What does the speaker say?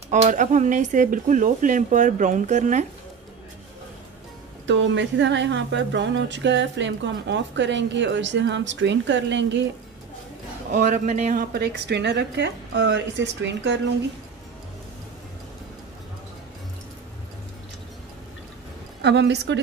और अब हमने इसे बिल्कुल लो फ्लेम पर ब्राउन करना है। तो मेथी दाना यहाँ पर ब्राउन हो चुका है। फ्लेम को हम ऑफ करेंगे और इसे हम स्ट्रेन कर लेंगे। और अब मैंने यहाँ पर एक स्ट्रेनर रखा है और इसे स्ट्रेन कर लूँगी। अब हम इसको